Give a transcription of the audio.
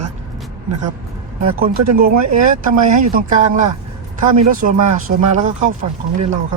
นะครับหลายคนก็จะงงว่าเอ๊ะทำไมให้อยู่ตรงกลางล่ะ ถ้ามีรถสวนมาสวนมาแล้วก็เข้าฝั่งของเลนเราครับ